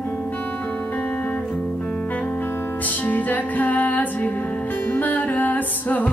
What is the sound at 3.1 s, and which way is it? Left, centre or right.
Music, left.